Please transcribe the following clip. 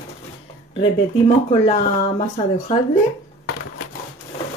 Repetimos con la masa de hojaldre.